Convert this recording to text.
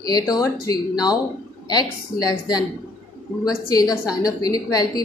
8 over 3. Now x less than, we must change the sign of inequality.